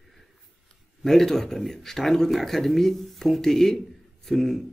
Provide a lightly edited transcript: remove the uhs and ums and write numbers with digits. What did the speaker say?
Meldet euch bei mir. steinrückenakademie.de für ein